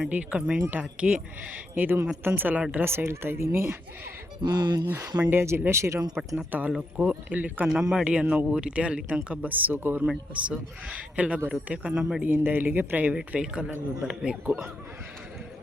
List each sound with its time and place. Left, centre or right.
0.1 s speech: centre
2.7 s speech: right
4.4 s speech: right
5.3 s speech: right
6.3 s speech: right
7.7 s speech: centre; by 10.1 s right
10.1 s speech: centre
12.2 s speech: right; by 14.7 s centre